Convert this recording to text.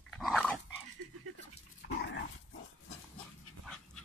(no speech)